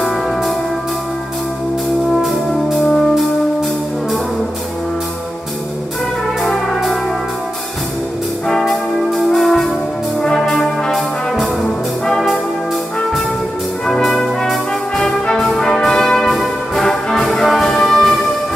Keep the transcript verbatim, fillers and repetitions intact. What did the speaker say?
(no speech)